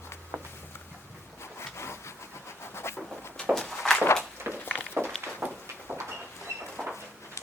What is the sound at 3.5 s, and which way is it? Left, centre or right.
Walk, centre.